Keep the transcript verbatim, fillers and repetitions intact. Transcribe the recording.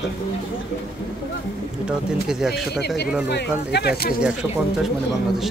এটাও তিন কেজি একশো টাকা। এগুলো লোকাল। এটা এক কেজি একশো পঞ্চাশ, মানে বাংলাদেশ।